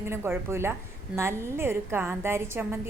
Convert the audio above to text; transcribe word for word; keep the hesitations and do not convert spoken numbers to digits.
കുഴപ്പമില്ല, നല്ലൊരു കാന്താരി ചമ്മന്തി.